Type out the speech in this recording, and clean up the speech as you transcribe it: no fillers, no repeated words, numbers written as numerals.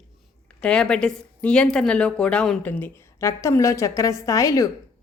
Diabetes నియంత్రణలో కూడా ఉంటుంది. రక్తంలో చక్కెర స్థాయిలు.